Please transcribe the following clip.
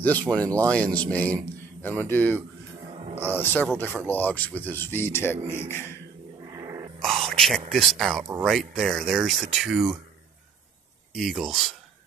This one in Lionsmane, and I'm going to do several different logs with this V technique. Oh, check this out right there. There's the two eagles.